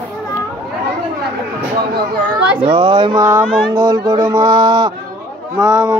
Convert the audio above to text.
জয় মা মঙ্গল করো মা, মা।